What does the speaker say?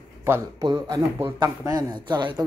Full tank na yan. At saka ito.